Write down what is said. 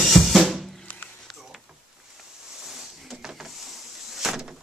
Cool. Let me see.